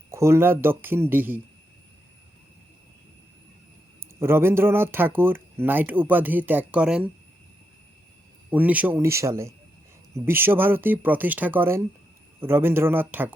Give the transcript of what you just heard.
খুলনার দক্ষিণ ডিহি। রবীন্দ্রনাথ ঠাকুর নাইট উপাধি ত্যাগ করেন 1919 সালে। বিশ্বভারতী প্রতিষ্ঠা করেন রবীন্দ্রনাথ ঠাকুর।